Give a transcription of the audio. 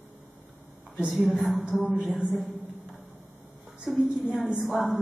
Je suis le fantôme Jersey, celui qui vient les soirs.